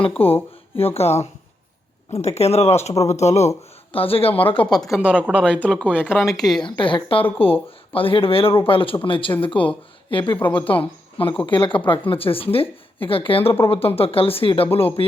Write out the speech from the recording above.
మనకు ఈ యొక్క అంటే కేంద్ర రాష్ట్ర ప్రభుత్వాలు తాజాగా మరొక పథకం ద్వారా కూడా రైతులకు ఎకరానికి అంటే హెక్టారుకు 17,000 రూపాయల చొప్పున ఇచ్చేందుకు ఏపీ ప్రభుత్వం మనకు కీలక ప్రకటన చేసింది. ఇక కేంద్ర ప్రభుత్వంతో కలిసి డబ్బులు.